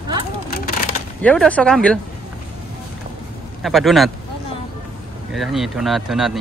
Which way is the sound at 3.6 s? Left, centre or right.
Centre.